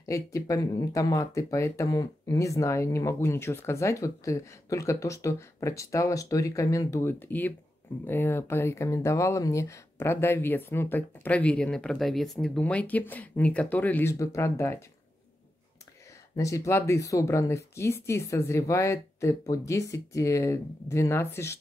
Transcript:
Эти томаты, поэтому не знаю, не могу ничего сказать. Вот только то, что прочитала, что рекомендуют. И порекомендовала мне продавец, ну так проверенный продавец, не думайте, не который лишь бы продать. Значит, плоды собраны в кисти и созревают по 10-12.